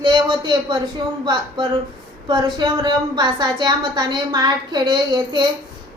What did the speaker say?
होते. परशुराम बासाच्या मताने माटखेडे येथे.